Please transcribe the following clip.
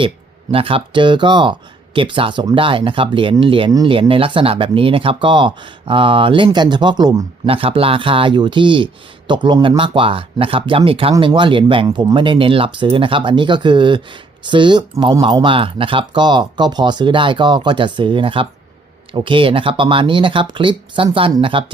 บนะครับ เจอก็เก็บสะสมได้นะครับเหรียญในลักษณะแบบนี้นะครับ ก็ เล่นกันเฉพาะกลุ่มนะครับ ราคาอยู่ที่ตกลงกันมากกว่านะครับ ย้ำอีกครั้งหนึ่งว่าเหรียญแหว่งผมไม่ได้เน้นรับซื้อนะครับ อันนี้ก็คือซื้อเหมาเหมามานะครับ ก็พอซื้อได้ก็จะซื้อนะครับ โอเคนะครับ ประมาณนี้นะครับ คลิปสั้นๆนะครับ